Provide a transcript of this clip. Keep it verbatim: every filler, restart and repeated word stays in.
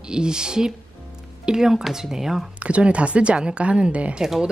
이십일 년까지네요. 그 전에 다 쓰지 않을까 하는데 제가.